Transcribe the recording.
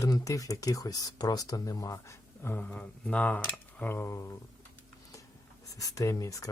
Альтернатив якихось просто нема. На системі,